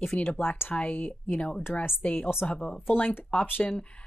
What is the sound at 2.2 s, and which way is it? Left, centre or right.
Speech, left.